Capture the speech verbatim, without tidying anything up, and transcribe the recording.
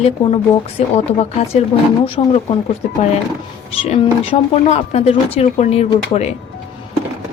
কোনো বক্সে অথবা কাচের বয়ামেও সংরক্ষণ করতে পারেন, সম্পূর্ণ আপনাদের রুচির উপর নির্ভর করে।